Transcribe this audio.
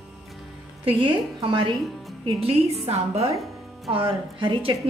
तो ये हमारी इडली सांभर और हरी चटनी।